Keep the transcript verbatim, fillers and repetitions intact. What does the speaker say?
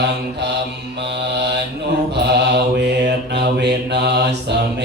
งธัมมานุภาเวนะเวนัสเม